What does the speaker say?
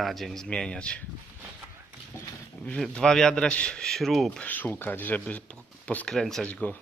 Na dzień zmieniać. Dwa wiadra śrub szukać, żeby poskręcać go.